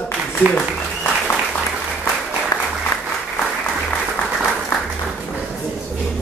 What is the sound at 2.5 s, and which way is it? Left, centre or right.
Applause, left.